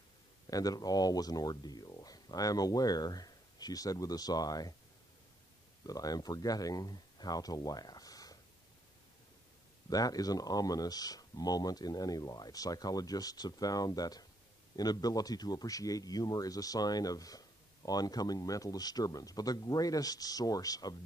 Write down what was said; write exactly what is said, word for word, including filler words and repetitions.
and that it all was an ordeal. I am aware, she said with a sigh, that I am forgetting how to laugh. That is an ominous moment in any life. Psychologists have found that inability to appreciate humor is a sign of oncoming mental disturbance. But the greatest source of